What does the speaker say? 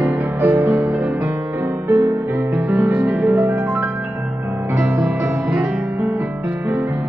(no speech)